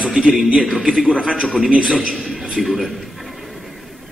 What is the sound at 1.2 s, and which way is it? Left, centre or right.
Speech, right.